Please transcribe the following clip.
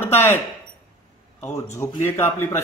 अहो, झोपली का आपली?